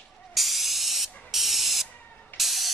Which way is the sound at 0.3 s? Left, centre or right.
Centre.